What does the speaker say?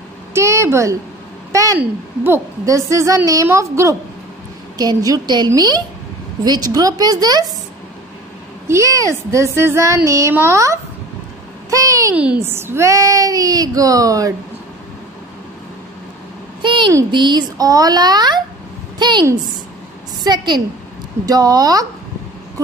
table, pen, book. This is a name of group. Can you tell me which group is this? Yes, this is a name of things. Very good. Thing. These all are things. Second, dog,